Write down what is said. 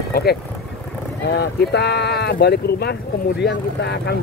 Oke, kita balik ke rumah, kemudian kita akan.